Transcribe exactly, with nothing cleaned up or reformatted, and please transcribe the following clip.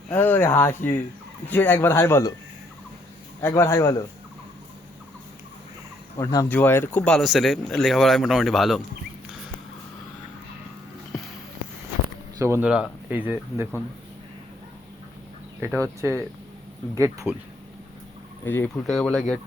ওরে হাসি, একবার হাই বলো, একবার হাই বলো। ওর নাম জুয়ায়ের, খুব ভালো ছেলে, লেখাপড়ায় মোটামুটি ভালো। সো বন্ধুরা, এই যে দেখুন, এটা হচ্ছে গেট ফুল। এই যে এই ফুলটাকে বলে গেট।